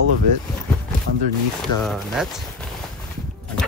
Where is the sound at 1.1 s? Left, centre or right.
Right.